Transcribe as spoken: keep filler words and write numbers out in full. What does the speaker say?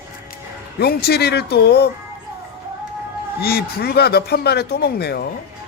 용칠이를 또 이 불과 몇 판 만에 또 먹네요.